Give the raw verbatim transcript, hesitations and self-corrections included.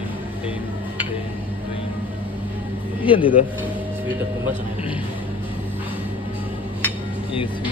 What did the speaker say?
ಇದೇನಿದೆ? Sweet ತುಂಬ ಚೆನ್ನಾಗಿದೆ. ಈ.